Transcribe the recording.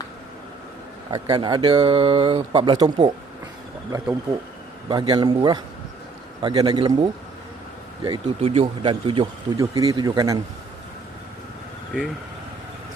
Akan ada 14 tumpuk. 14 tumpuk bahagian lembu lah. Bahagian daging lembu, iaitu 7 dan 7. 7 kiri, 7 kanan. Okey.